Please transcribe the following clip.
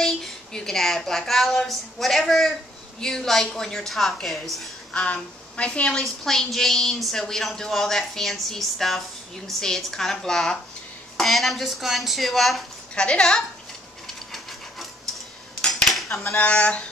You can add black olives, whatever you like on your tacos. My family's plain Jane, so we don't do all that fancy stuff. You can see it's kind of blah. And I'm just going to cut it up. I'm going to